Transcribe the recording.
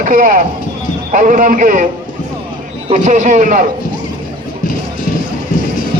చక్కగా పాల్గొనడానికి వచ్చేసి ఉన్నారు.